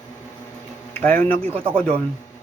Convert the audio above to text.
Kaya nung nag-ikot ako doon,